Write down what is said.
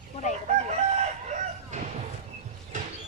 บ่ได้ก็บ่เหลือ